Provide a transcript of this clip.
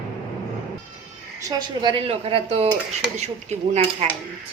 শ্বশুর বাড়ির লোকেরা তো শুধু শুটকি ভুনা খায়।